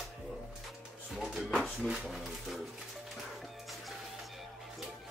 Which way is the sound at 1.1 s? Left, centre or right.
Centre.